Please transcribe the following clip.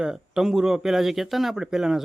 તંબુરો પહેલાં જે કહેતા ને આપણે પહેલાંના.